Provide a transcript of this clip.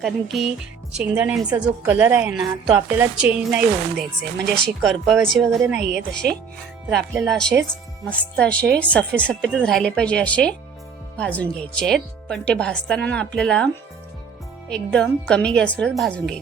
कारण की शेंगदाण्यांचा जो कलर आहे ना तो आपल्याला चेंज नाही होऊन द्यायचा आहे, म्हणजे असे करपवायचे वगैरे नाही आहेत असे, तर आपल्याला असेच मस्त असे सफेद सफेदच राहिले पाहिजे असे भाजून घ्यायचे आहेत. पण ते भाजताना ना आपल्याला एकदम कमी गॅसवरच भाजून घ्यायचे.